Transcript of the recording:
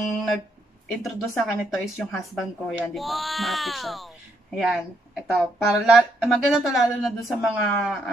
Nag-introduce sa akin ito is yung husband ko. Yan, di ba? Matte siya. Ayan. Ito. Maganda to lalo na doon sa mga